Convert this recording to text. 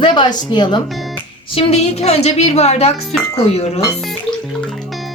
Başlayalım. Şimdi ilk önce bir bardak süt koyuyoruz.